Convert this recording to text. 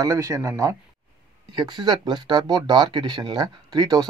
நல்ல விஷயம் என்னென்னா XZ plus turbo dark எடிஷனில் 3000.